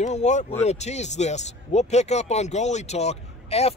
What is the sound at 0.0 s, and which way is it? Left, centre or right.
Speech, left.